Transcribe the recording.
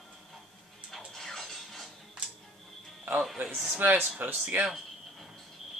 Oh, wait, is this where I was supposed to go?